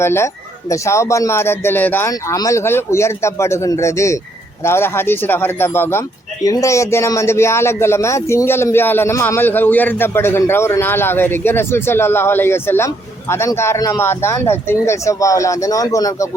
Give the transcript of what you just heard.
இந்த ஷஅபான் மாதத்திலே தான் அமல்கள் உயர்த்தப்படுகின்றது. அதாவது ஹதீஸ் கருத்த பக்கம் இன்றைய தினம் வந்து வியாழக்கிழமை திங்களும் வியாழனும் அமல்கள் உயர்த்தப்படுகின்ற ஒரு நாளாக இருக்கு. ரசூல் ஸல்லல்லாஹு அலைஹி வஸல்லம் அதன் காரணமாக தான் இந்த திங்கள் செவ்வாயில் வந்து நோன்பு நோக்க.